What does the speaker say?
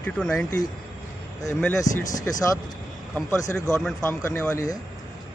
To 90 MLA seats के साथ compulsory government form करने वाली है।